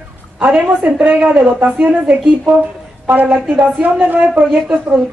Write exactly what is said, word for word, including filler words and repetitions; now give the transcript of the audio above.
Haremos entrega de dotaciones de equipo para la activación de nueve proyectos productivos.